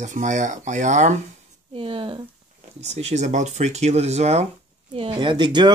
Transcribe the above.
Of my arm. Yeah. You see, she's about 3 kilos as well. Yeah. Yeah, the girl.